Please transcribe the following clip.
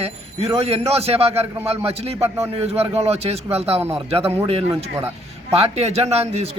ఈరోజు ఎన్నో సేవా కార్యక్రమాలు మచిలీపట్నం నియోజకవర్గంలో చేసుకు వెళ్తా ఉన్నారు. గత 3 ఏళ్ళ నుంచి కూడా పార్టీ ఎజెండాని తీసుకు.